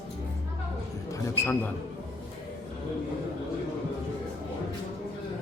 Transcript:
단엽 상간.